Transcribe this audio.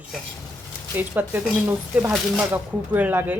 तेजपत्ते तुम्ही नुसते भाजून बघा, खूप वेळ लागेल.